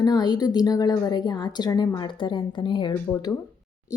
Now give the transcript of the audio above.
5 ದಿನಗಳವರೆಗೆ ಆಚರಣೆ ಮಾಡ್ತಾರೆ ಅಂತಲೇ ಹೇಳ್ಬೋದು.